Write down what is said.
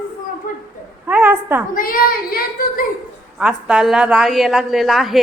हाय आस्था. आस्थाला राग यायला लागलेला आहे.